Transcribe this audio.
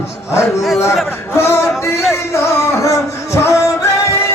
আল্লাহ কঠিন। সরে।